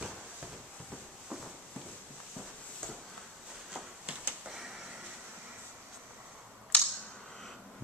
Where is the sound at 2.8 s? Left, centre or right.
Centre.